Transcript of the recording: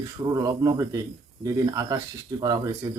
শুরুর লগ্ন হইতেই যেদিন আকাশ সৃষ্টি করা হয়েছে।